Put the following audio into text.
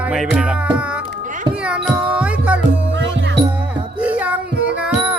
ไม่ไปไหนล่ะ เมียน้อยก็รู้ พี่ยังมีหน้า